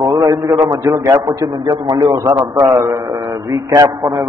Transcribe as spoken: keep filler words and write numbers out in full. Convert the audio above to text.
రోజులు అయింది కదా, మధ్యలో గ్యాప్ వచ్చింది, చేత మళ్ళీ ఒకసారి అంతా రీక్యాప్ అనేది.